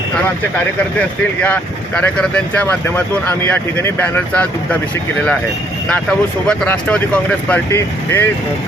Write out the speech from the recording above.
आमचे कार्यकर्ते असतील, या कार्यकर्त्यांच्या माध्यमातून आम्ही या ठिकाणी बॅनरचा दुग्धाभिषेक केलेला आहे. नाथाभाऊ सोबत राष्ट्रवादी काँग्रेस पार्टी हे.